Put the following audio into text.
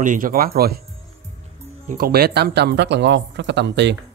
Liền cho các bác rồi. Những con bé 800 rất là ngon, rất là tầm tiền.